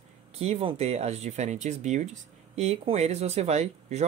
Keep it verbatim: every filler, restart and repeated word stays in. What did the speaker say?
que vão ter as diferentes builds e com eles você vai jogar.